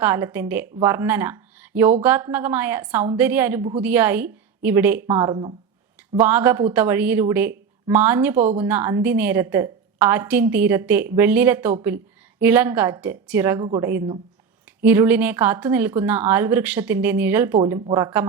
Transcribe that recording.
കാലത്തിന്റെ വർണ്ണന യോഗാത്മകമായ സൗന്ദര്യ അനുഭൂതിയായി ഇവിടെ മാറുന്നു. വാഗ പൂത്ത വഴിയിലൂടെ മാഞ്ഞു പോകുന്ന അന്തിനേരത്ത് ആറ്റിൻ തീരത്തെ വെള്ളിലത്തോപ്പിൽ ഇളങ്കാറ്റ് ചിറകുകുടയുന്നു. ഇരുളിനെ കാത്തുനിൽക്കുന്ന ആൽവൃക്ഷത്തിന്റെ നിഴൽ പോലും ഉറക്കമായി.